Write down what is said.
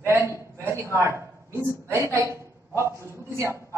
Very very hard means very tight, बहुत मजबूती से आप।